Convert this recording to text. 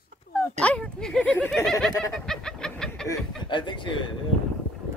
I heard. I think she.